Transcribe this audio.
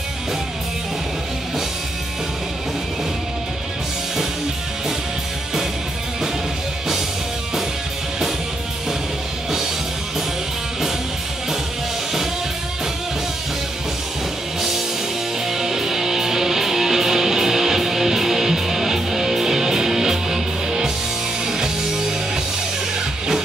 (no speech)